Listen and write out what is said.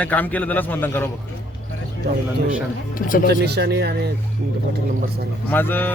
काम केलं त्यालाच मतदान करावं फक्त. तुमचं निशाणी आणि बटन नंबर सांगा. माझं.